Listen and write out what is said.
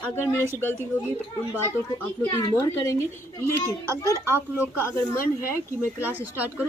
अगर मेरे से गलती होगी तो उन बातों को आप लोग इग्नोर करेंगे, लेकिन अगर आप लोग का अगर मन है कि मैं क्लास स्टार्ट करूँ।